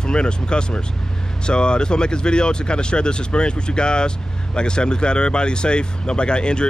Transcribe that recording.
From renters, from customers. So this will make this video to kind of share this experience with you guys. Like I said, I'm just glad everybody's safe. Nobody got injured.